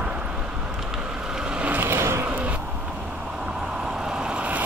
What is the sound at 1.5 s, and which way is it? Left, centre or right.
Vehicle, right.